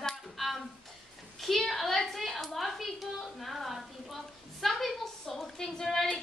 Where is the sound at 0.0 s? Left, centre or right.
Centre.